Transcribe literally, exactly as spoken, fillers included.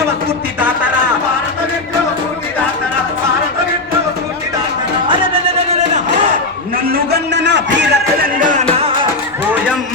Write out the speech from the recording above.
స్ఫూర్తి దాతరా, భారత విప్లవ స్ఫూర్తిదాతరా, భారత విప్లవ స్ఫూర్తిదాతరా. అరెరెరెరెరెరె, హా! నన్ను గన్నన వీర తెలంగాణ ఓయం.